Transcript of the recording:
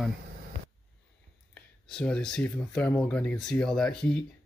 So as you see from the thermal gun, you can see all that heat.